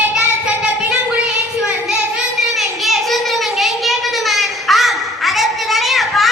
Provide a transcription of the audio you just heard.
கேட்டால் செத்த பிணம் கூட ஏச்சி வந்து சுதந்திரம் எங்கே, சுதந்திரம் எங்கே கேக்குது மேன். ஆம், அதற்கு தானே.